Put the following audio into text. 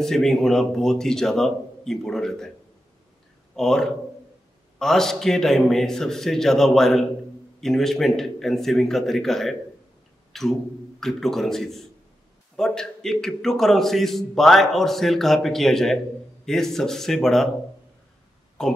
Saving होना बहुत ही ज़्यादा इम्पोर्टेंट रहता है। और आज के टाइम में सबसे ज़्यादा viral investment and saving का तरीका है through crypto currencies. But ये crypto currencies bye और सेल कहाँ पे किया जाए, ये सबसे बड़ा।